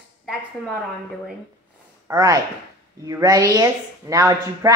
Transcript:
That's the model I'm doing. All right, you ready, Is? Now it's you practice.